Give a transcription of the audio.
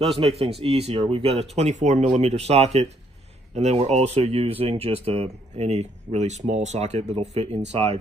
Does make things easier. We've got a 24 millimeter socket, and then we're also using just any really small socket that'll fit inside.